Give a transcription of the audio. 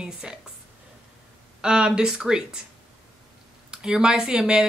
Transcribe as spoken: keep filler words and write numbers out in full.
Sex. Um, discreet. You might see a man